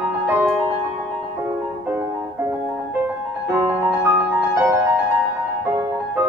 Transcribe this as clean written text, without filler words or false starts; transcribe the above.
(no speech)